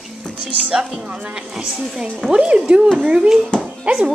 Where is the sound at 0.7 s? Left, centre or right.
Centre.